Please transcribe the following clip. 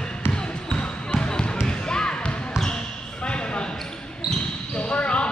9分啊。